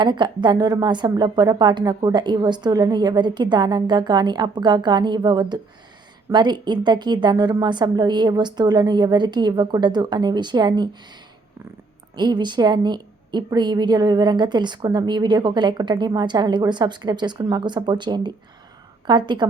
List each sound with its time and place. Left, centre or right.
0.0 s a woman's voice: centre
12.1 s a woman's voice: centre